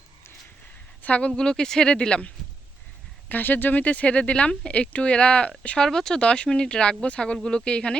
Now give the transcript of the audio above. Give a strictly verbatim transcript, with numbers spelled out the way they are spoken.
ছাগলগুলোকে ছেড়ে দিলাম, ঘাসের জমিতে ছেড়ে দিলাম। একটু এরা সর্বোচ্চ দশ মিনিট রাখবো ছাগলগুলোকে এখানে।